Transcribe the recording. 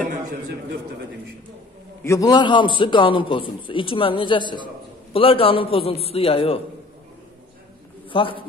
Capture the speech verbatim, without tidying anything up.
Deməmişəmsə dörd dəfə demişəm. Yox, bunlar hamısı qanun pozuntusu. İlkin müəllim, necəsiz? Bunlar qanun pozuntusudur ya yox? Fakt.